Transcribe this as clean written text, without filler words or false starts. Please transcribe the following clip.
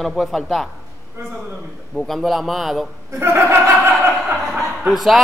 No puede faltar. Buscando el amado. Tú sabes.